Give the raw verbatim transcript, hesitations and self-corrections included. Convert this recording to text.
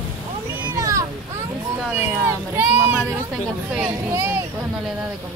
Está de hambre. Su mamá debe estar en el Face, dice. Pues no le da de comer.